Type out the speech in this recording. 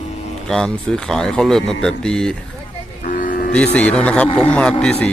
การซื้อขายเขาเริ่มตั้งแต่ตี 4นู่นนะครับ ผมมาตี 4